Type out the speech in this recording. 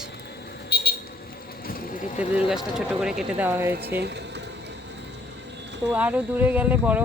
তেঁতুল গাছটা ছোট করে কেটে দেওয়া হয়েছে। তো আরও দূরে গেলে বড়।